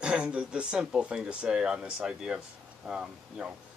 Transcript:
The simple thing to say on this idea of, you know,